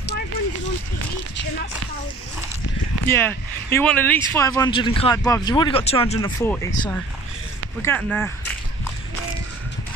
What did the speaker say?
500 on each, and that's 1,000. Yeah, you want at least 500 in Kite Brothers. You've already got 240, so we're getting there. Yeah.